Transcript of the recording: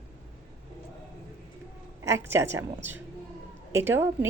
1 চা চামচ। এটাও আপনি